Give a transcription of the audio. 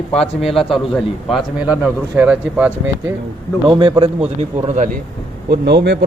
5 मेला चालू झाली. 5 मेला नळदुर्ग शहराची 5 मे ते 9 मे पर्यंत मोजणी पूर्ण झाली व 9 मे.